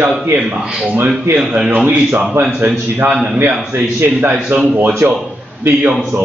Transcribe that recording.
叫电嘛，我们电很容易转换成其他能量，所以现代生活就利用所。